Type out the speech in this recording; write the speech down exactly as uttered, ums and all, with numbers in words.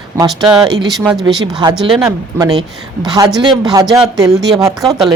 মাছটা ইলিশ মাছ বেশি ভাজলে না, মানে ভাজলে ভাজা তেল দিয়ে ভাত খাও তাহলে।